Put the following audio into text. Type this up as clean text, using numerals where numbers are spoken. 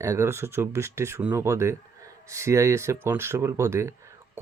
1124টি শূন্য পদে, CISF constable পদে।